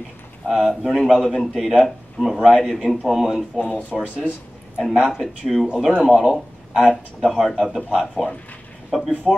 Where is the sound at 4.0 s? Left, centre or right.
Left.